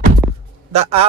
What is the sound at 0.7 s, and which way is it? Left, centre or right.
Speech, centre.